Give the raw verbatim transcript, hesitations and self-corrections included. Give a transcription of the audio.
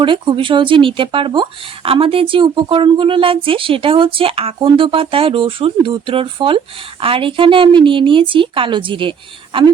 করে খুবই সহজে নিতে পারবো। আমাদের যে উপকরণগুলো লাগছে সেটা হচ্ছে আকন্দ পাতা, রসুন, ধুতরোর ফল, আর এখানে আমি নিয়ে নিয়েছি কালো জিরে। আমি।